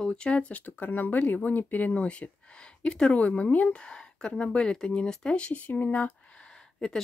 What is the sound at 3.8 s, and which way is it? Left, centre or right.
Speech, centre.